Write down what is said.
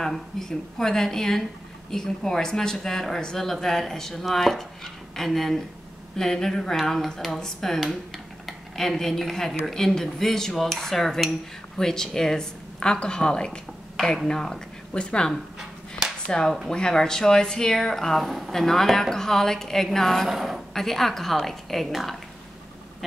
You can pour that in. You can pour as much of that or as little of that as you like, and then blend it around with a little spoon. And then you have your individual serving, which is alcoholic eggnog with rum. So we have our choice here of the non-alcoholic eggnog or the alcoholic eggnog.